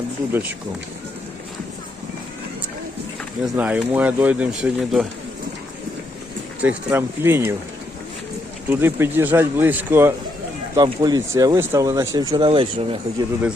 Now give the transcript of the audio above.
Дудочку. Не знаю, може, дойдемо сьогодні до тих трамплінів. Туди під'їжджати близько, там поліція виставлена, ще вчора вечором я хотів туди.